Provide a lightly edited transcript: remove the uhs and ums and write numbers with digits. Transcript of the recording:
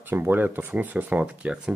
Тем более эту функцию снова-таки акцентирую.